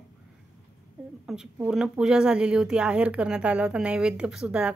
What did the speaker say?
आमची पूर्ण पूजा झालेली होती, आहेर करण्यात आला होता, नैवेद्यसुद्धा.